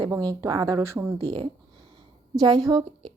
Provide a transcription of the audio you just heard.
এবং একটু আদা রসুন দিয়ে। যাই হোক।